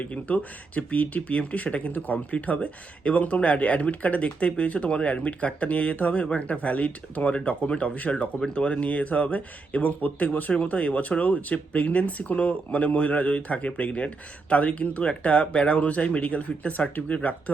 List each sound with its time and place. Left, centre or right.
0.0 s speech: left